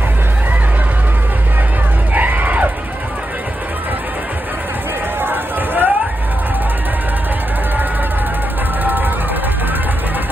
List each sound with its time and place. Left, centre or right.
2.1 s music: right
5.2 s a sound: right
8.8 s music: right